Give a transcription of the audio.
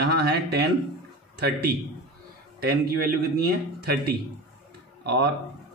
यहाँ है tan 30, tan की वैल्यू कितनी है 30 और।